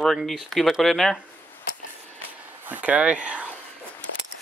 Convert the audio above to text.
E-liquid in there. Okay.